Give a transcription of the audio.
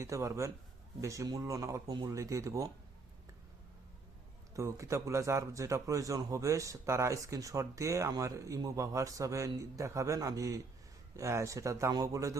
নিতে পারবেন, বেশি মূল্য না, অল্প মূল্যে দিয়ে দেবো। তো কিতাবগুলো যার যেটা প্রয়োজন হবে তারা স্ক্রিনশট দিয়ে আমার ইমো বা হোয়াটসঅ্যাপে দেখাবেন, আমি সেটার দামও বলে দেবো।